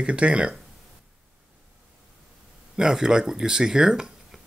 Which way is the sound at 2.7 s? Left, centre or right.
Centre.